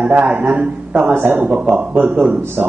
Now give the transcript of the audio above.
ได้นั้นต้องอาศัยองค์ประกอบเบื้องต้นส